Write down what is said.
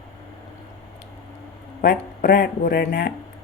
วัดราชบูรณะ